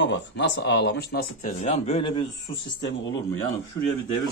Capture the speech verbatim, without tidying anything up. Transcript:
Bak nasıl ağlamış, nasıl terli. Yani böyle bir su sistemi olur mu? Yani şuraya bir devir.